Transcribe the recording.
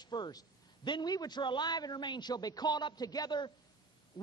First. Then we which are alive and remain shall be caught up together.